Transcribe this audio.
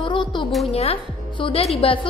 Seluruh tubuhnya sudah dibasuh.